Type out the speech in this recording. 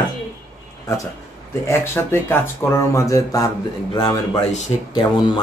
আচ্ছা, তো একসাথে কাজ করার মাঝে তার গ্রামের বাড়ি সে কেমন?